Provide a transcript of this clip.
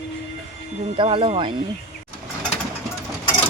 ঘুমটা ভালো হয়নি।